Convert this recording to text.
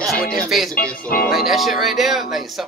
With their face, like that shit right there, like something.